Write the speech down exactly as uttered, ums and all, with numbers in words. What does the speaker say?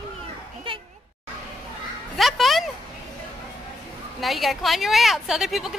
Okay. Is that fun? Now you gotta climb your way out so other people can